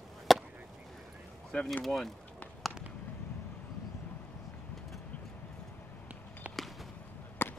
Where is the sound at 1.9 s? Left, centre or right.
Centre.